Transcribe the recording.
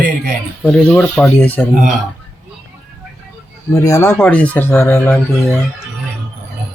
మరి ఇది కూడా పాడు చేశారు మీరు. మరి ఎలా పాడు చేశారు సార్ అలాంటి?